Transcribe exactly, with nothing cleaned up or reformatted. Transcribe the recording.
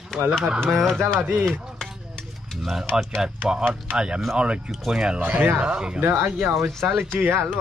ว่าแล้วผัดมาจ้าเราที่ มันออกจากปอออะยังไม่ออกเลยจุคนเนี่ยหรอ เนี่ยเดี๋ยวไอ้ยาวซาเลยจื้อยา。